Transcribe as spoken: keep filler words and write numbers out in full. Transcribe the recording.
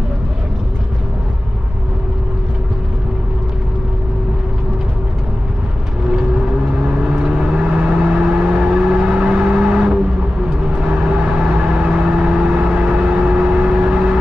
(no speech)